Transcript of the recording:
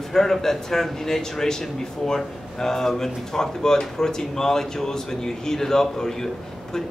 Heard of that term denaturation before when we talked about protein molecules. When you heat it up or you put